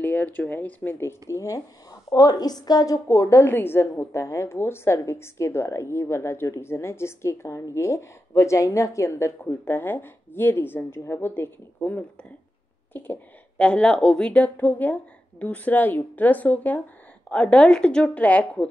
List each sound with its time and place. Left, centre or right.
0.0 s speech: left
1.3 s a woman's voice: left
13.6 s a woman's voice: centre